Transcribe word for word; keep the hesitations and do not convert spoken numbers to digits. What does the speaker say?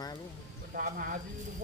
มาลุง ถามหาชื่อลุง